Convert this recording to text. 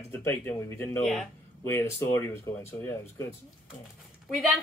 Debate, didn't we? We didn't know where the story was going, so yeah, it was good. Yeah. We then